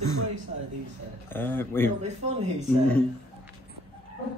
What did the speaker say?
Wayside, he said. It'll be fun, he said.